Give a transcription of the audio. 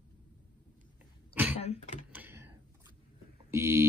כן.